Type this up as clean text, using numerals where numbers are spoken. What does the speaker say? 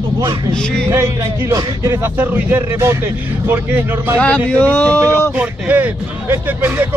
Tus golpes. Hey, tranquilo, quieres hacer ruido de rebote, porque es normal que en este beat siempre los corte. Hey, este pendejo.